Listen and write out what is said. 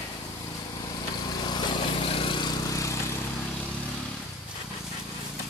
(no speech)